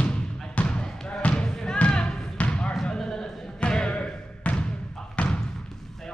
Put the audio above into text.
等等等等，好。